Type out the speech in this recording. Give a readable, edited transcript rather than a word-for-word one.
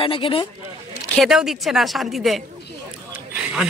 এখানে খেতেও দিচ্ছে না শান্তিতে।